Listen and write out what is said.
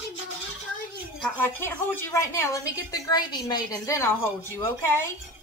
I can't hold you right now. Let me get the gravy made and then I'll hold you, okay?